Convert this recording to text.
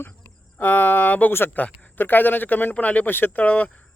बघू शकता. तर काय जणांचे कमेंट पण आले, पण शेततळं.